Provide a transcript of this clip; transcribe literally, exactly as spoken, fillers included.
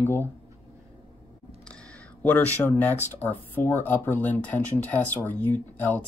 What are shown next are four upper limb tension tests, or U L.